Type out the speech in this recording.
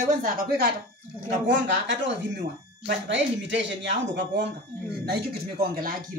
Nzaa kakwĩka ata? Kakwonga, katothimiwa. Vai limitation ya ũndũ kakwonga. Na ikyo kĩtumi kongelaa kilo.